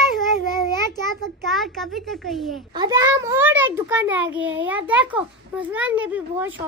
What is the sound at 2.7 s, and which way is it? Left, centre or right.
A child's voice, centre.